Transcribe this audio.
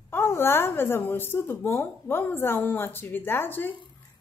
Olá, meus amores, tudo bom? Vamos a uma atividade?